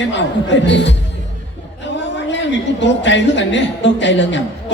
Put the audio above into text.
บเอา แต่ว่าบางแรงนี่กูตกใจคือกันเนี่ย ตกใจเรื่องหยัง